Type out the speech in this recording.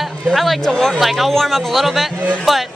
I like to I'll warm up a little bit, but